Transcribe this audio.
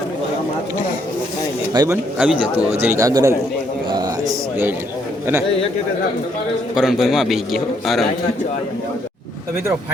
ભાઈ બન આવી જતું હવે જરીક આગળ આવી. બસ, જોઈ લે, હે ને? કરણભાઈ માં બેસી ગયા હો, આરામથી. તો મિત્રો.